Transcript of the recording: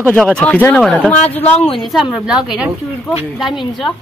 जग्गा छ कि छैन भन त? आज लङ हुनेछ हाम्रो भ्लग होइन, टुरको दामी हुन्छ।